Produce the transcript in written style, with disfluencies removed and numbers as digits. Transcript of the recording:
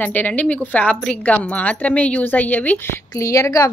అంటేనండి మీకు ఫ్యాబ్రిక్గా మాత్రమే యూజ్ అయ్యేవి. క్లియర్గా.